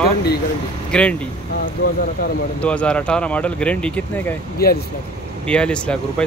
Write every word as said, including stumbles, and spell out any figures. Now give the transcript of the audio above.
Guarantee guarantee. Grandee. हाँ, दो हज़ार अठारह मॉडल। दो हज़ार अठारह मॉडल ग्रैंडी कितने का है? बयालीस लाख। बयालीस लाख रुपए।